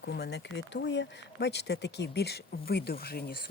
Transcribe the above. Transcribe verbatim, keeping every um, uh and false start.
У мене квітує, бачите, такі більш видовжені.